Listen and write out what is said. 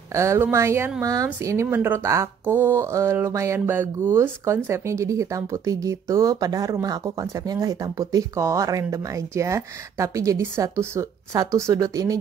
Lumayan Mams, ini menurut aku lumayan bagus konsepnya, jadi hitam putih gitu. Padahal rumah aku konsepnya nggak hitam putih kok, random aja. Tapi jadi satu sudut ini.